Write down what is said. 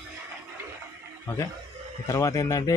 Okay, తర్వాత ఏంటంటే.